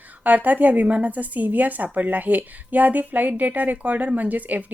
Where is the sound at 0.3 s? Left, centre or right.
Right.